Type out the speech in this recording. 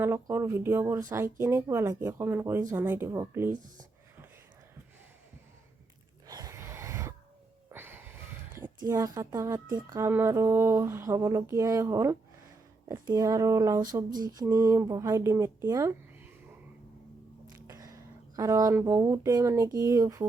আপোনালোকৰ ভিডিঅ'বোৰ চাই কেনেকুৱা লাগে কমেণ্ট কৰি জনাই দিব প্লিজ। এতিয়া কাটা কাটি কাম আৰু হ'বলগীয়াই হ'ল। এতিয়া আৰু লাও চব্জিখিনি বহাই দিম এতিয়া, কাৰণ বহুতে মানে কি।